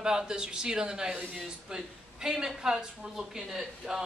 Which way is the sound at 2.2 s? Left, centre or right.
Centre.